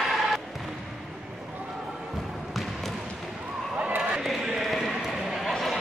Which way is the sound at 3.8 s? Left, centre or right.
Right.